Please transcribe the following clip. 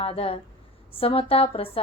Samata Prasad.